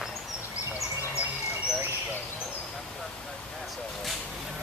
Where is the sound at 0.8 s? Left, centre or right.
Left.